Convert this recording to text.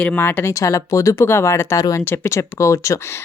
మాటని చాలా పొదుపుగా వాడతారు అని చెప్పి చెప్పుకోవచ్చు.